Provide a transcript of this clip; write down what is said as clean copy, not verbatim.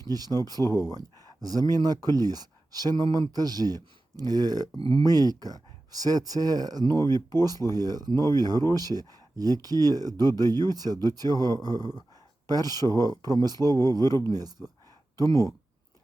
Технічного обслуговування, заміна коліс, шиномонтажі, мийка. Все це нові послуги, нові гроші, які додаються до цього першого промислового виробництва. Тому